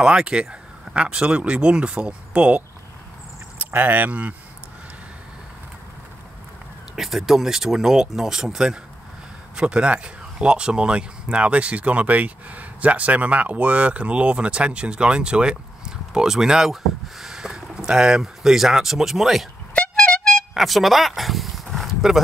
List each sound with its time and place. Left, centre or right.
0.0 s speech: centre
3.5 s speech: right
7.0 s speech: centre
19.7 s vehicle horn: left
20.5 s speech: centre
21.8 s a sound: centre